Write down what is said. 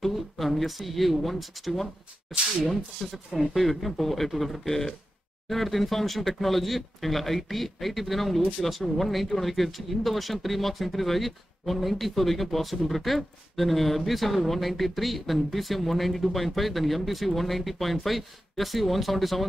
and SCA 161, SC 156.5 வரைக்கும் போக வாய்ப்புகள் இருக்குது. தென் அடுத்து இன்ஃபர்மேஷன் டெக்னாலஜி, ஓகேங்களா? ஐடி பார்த்தீங்கன்னா உங்களுக்கு ஓசி லாஸ்ட் 191 வரைக்கும் இருந்துச்சு. இந்த வருஷம் 3 மார்க்ஸ் இன்க்ரீஸ் ஆகி 194 வரைக்கும் பாசிபிள் இருக்கு. Then BC 193, then BCM 192.5, then MBC 190.5, SC 177.